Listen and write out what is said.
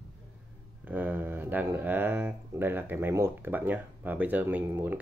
Đang nữa, đây là cái máy 1 các bạn nhé. Và bây giờ mình muốn.